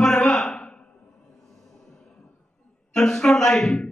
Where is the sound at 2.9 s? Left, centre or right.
Centre.